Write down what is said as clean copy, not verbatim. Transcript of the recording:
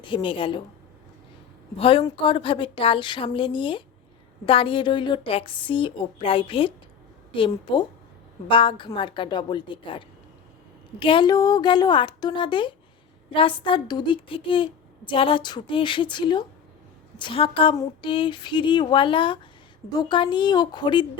থেমে গেল। ভয়ঙ্করভাবে টাল সামলে নিয়ে দাঁড়িয়ে রইল ট্যাক্সি ও প্রাইভেট টেম্পো, বাঘ মার্কা ডবল ডেকার। গেল গেল আর্তনাদে রাস্তার দুদিক থেকে যারা ছুটে এসেছিল, ঝাঁকা মুটে, ফিরিওয়ালা, দোকানি ও খরিদ্দার।